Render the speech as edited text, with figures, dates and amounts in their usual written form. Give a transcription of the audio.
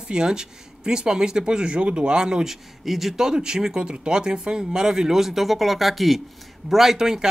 Confiante, principalmente depois do jogo do Arnold e de todo o time contra o Tottenham, foi maravilhoso. Então eu vou colocar aqui Brighton em casa.